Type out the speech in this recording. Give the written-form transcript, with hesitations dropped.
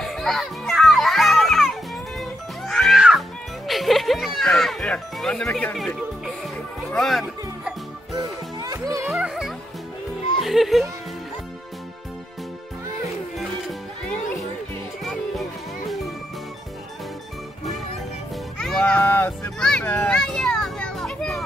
Okay, here, run to Mackenzie. Run! Wow, super fast.